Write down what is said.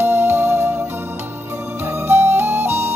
(no speech)